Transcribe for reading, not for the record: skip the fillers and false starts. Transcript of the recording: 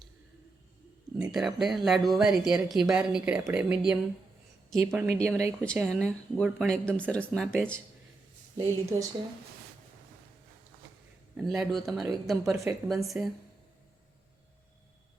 નહીંતર આપણે લાડવો વારી ત્યારે ઘી બહાર નીકળે. આપણે મીડિયમ ઘી પણ મીડિયમ રાખ્યું છે અને ગોળ પણ એકદમ સરસ માપે જ લઈ લીધો છે અને લાડવો તમારો એકદમ પરફેક્ટ બનશે.